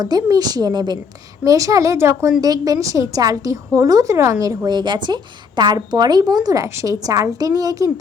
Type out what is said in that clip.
মধ্যে মিশিয়ে নেবেন। মেশালে যখন দেখবেন সেই চালটি হলুদ রঙের হয়ে গেছে, তারপরেই বন্ধুরা সেই চালটি নিয়ে কিন্তু।